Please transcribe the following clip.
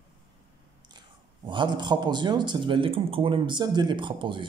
وهاد ال proposition تتبان لكم مكونة من بزاف ديال les propositions.